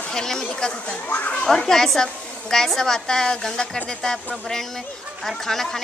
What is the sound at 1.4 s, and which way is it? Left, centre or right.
A woman's voice, centre.